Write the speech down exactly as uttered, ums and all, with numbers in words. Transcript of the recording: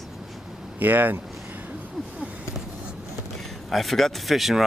Yeah, and I forgot the fishing rod.